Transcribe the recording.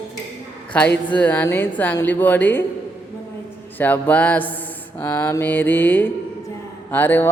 खायचं आणि चांगली बॉडी. शाबास. मेरी. अरे वा.